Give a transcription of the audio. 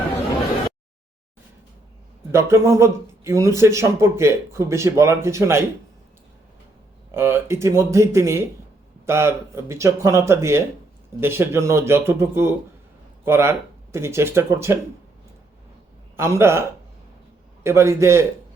Doctor Mohammad ইউনূসের সম্পর্কে খুব বেশি বলার কিছু নাই। ইতিমধ্যেই তিনি তার বিচক্ষণতা দিয়ে দেশের জন্য যতটুকু করার তিনি চেষ্টা করছেন। আমরা এবার ঈদে